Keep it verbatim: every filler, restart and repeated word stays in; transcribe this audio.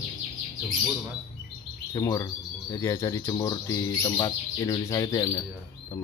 Jemur, Mas. Jemur. Jadi aja dijemur di tempat Indonesia itu ya, Om ya? Iya. Tempat.